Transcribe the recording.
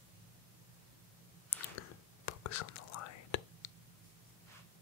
Focus on the light.